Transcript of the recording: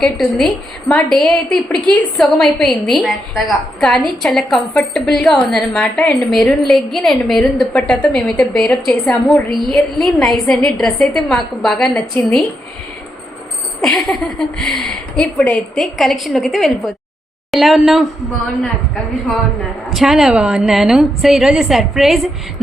ఉంది. మా డే అయితే ఇప్పటికి సగం అయిపోయింది. మెత్తగా. కానీ చాలా కంఫర్టబుల్ గా ఉందన్నమాట. And maroon legging and maroon దుప్పట్టాతో మేమైతే పేరప్ చేసాము. రియల్లీ నైస్ అండి. డ్రెస్ అయితే మాకు బాగా నచ్చింది. ఇప్పుడైతే కలెక్షన్లోకి అయితే వెళ్ళిపోతుంది. ఎలా ఉన్నావు? బాగున్నా అక్క, మీరు బాగున్నారా? చాలా బాగున్నాను. సో ఈరోజు సర్ప్రైజ్.